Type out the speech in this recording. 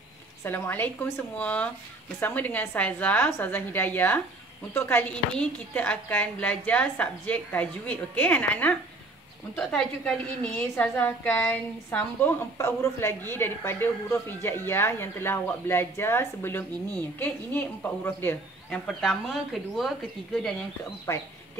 Assalamualaikum semua. Bersama dengan saya, Ustazah Hidayah. Untuk kali ini kita akan belajar subjek tajwid, okey anak-anak? Untuk tajuk kali ini, Ustazah akan sambung 4 huruf lagi daripada huruf hijaiyah yang telah awak belajar sebelum ini. Okey, ini 4 huruf dia. Yang pertama, kedua, ketiga dan yang keempat.